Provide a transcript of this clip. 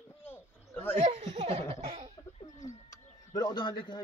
برو آدم هم.